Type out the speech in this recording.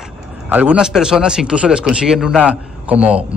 Algunas personas incluso les consiguen una como